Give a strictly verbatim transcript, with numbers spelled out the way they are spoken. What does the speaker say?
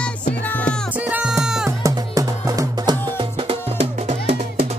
Shri Ram, Shri Ram.